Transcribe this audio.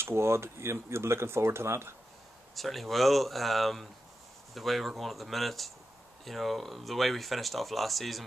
Squad. You'll be looking forward to that. Certainly will. The way we're going at the minute, you know, the way we finished off last season.